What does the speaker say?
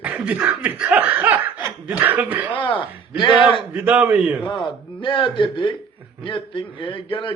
Bir daha, Ha, bir daha mı yiyorsun? Ha, ne dedin? Ne ettin? Gene.